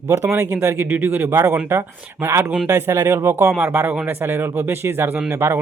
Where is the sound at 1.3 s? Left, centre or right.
Right.